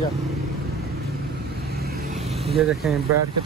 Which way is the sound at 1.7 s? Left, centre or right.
Right.